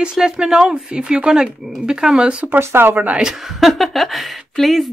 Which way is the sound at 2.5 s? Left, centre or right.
Right.